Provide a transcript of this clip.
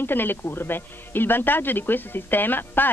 Nelle curve. Il vantaggio di questo sistema pare.